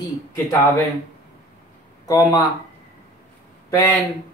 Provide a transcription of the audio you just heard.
किताबें, comma, pen.